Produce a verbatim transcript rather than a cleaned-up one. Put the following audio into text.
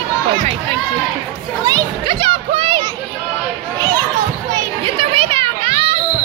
Okay, thank you. Good job, Queen! Get the rebound, guys!